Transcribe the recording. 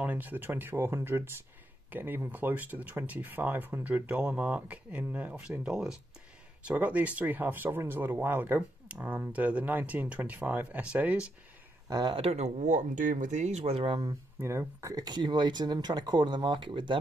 On into the 2400s, getting even close to the $2,500 mark in obviously in dollars. So I got these three half sovereigns a little while ago, and the 1925 SAs. I don't know what I'm doing with these, whether I'm, you know, accumulating them, trying to corner the market with them.